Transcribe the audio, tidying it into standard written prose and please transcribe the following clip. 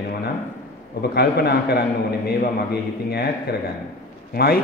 වෙනවා නම් ඔබ කල්පනා කරන්න ඕනේ මේවා මගේ හිතින් ඈත් කරගන්න.